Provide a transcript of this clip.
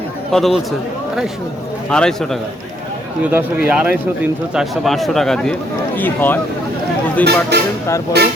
কত বলছে? 250 টাকা। প্রিয় দর্শক, এই 250, 300, 400, 500 টাকা দিয়ে কি হয় বুঝতেই পারছেন। তারপরেও।